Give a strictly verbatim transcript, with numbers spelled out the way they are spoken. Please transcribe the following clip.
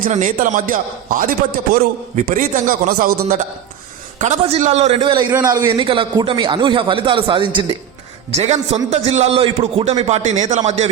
నేతల మధ్య ఆధిపత్య పోరు విపరీతంగా కొనసాగుతుందట. కడప జిల్లాలో రెండు వేల ఇరవై నాలుగు ఎన్నికల కూటమి అనూహ్య ఫలితాలు సాధించింది. జగన్ సొంత జిల్లాల్లో ఇప్పుడు కూటమి పార్టీ నేతల మధ్య.